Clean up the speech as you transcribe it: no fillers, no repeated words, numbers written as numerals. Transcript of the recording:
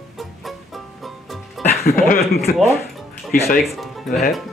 Or? He shakes the head.